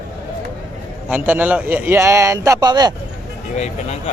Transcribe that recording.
ఎంత నెల ఎంత అవే? ఇవి అయిపోయినాక.